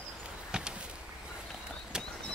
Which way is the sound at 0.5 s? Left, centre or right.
Centre.